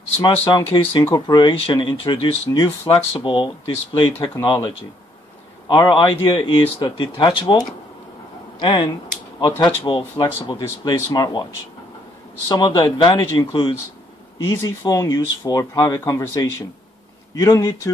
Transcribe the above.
SmartSoundCase Incorporation introduced new flexible display technology. Our idea is the detachable and attachable flexible display smartwatch. Some of the advantage includes easy phone use for private conversation. You don't need to